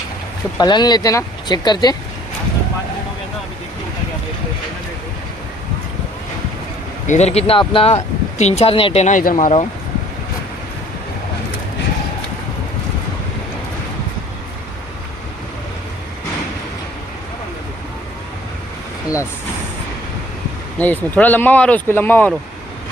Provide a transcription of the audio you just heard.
तो पलन लेते ना, चेक करते। 5 मिनट हो गया ना, अभी देखते उठा के। इधर कितना अपना तीन चार नेट है ना, इधर मारा हो। खलास नहीं, इसमें थोड़ा लंबा मारो, उसको लंबा मारो।